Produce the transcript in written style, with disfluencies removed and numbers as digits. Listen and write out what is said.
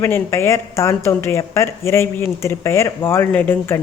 இறைவனின் பெயர் தான் தோன்றியப்பர். இறைவியின் திருப்பெயர் வாழ்நெடுங்கண்ணி.